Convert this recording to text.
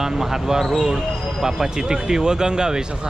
महाद्वार road, पापाची तिकटी व गंगावेश असा.